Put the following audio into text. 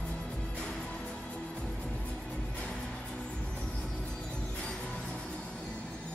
(no speech)